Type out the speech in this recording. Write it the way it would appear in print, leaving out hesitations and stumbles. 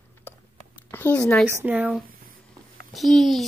He's nice now. He's